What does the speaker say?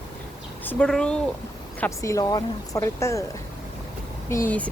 ซูบารุขับสี่ล้อนะคะฟอเรสเตอร์ ปี